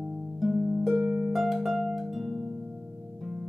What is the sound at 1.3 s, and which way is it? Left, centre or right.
Harp, centre.